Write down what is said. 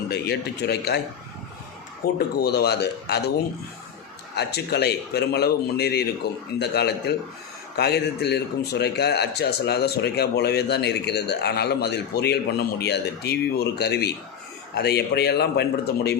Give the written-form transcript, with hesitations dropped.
உண்டு. ஏட்டுச் சுரைக்காய் கூட்டுக்கு உதவாது. அதுவும் அச்சுக்கலை பெருமளவு முன்னேறியிருக்கும் இந்த காலத்தில் காகிதத்தில் இருக்கும் சுரைக்காய் அச்சு அசலாக சுரைக்காய் போலவே தான் இருக்கிறது. ஆனாலும் அதில் பொரியல் பண்ண முடியாது. டிவி ஒரு கருவி. அதை எப்படியெல்லாம் பயன்படுத்த முடியுமோ.